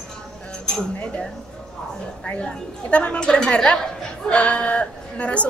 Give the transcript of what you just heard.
Brunei dan Thailand. Kita memang berharap narasumber.